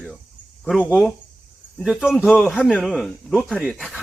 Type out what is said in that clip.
그리고 이제 좀 더 하면은 로타리에 다.